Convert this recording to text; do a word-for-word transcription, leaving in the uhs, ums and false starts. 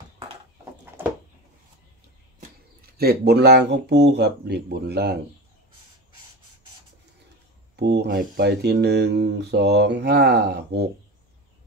เลขบนล่างของปูครับเลขบนล่าง ปูให้ไปที่หนึ่งสองห้าหก